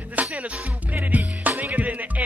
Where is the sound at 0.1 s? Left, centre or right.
Right.